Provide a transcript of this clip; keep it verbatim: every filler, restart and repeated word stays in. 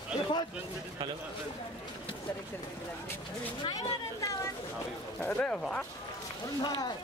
Hello. अरे वाह।